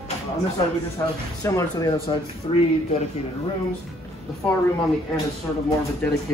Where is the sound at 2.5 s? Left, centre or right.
Left.